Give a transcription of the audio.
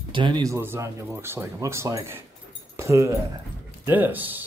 Denny's lasagna looks like. It looks like this.